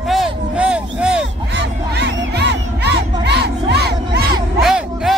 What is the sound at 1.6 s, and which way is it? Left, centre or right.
Crowd, right.